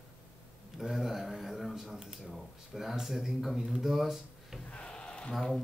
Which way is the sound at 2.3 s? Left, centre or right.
Centre.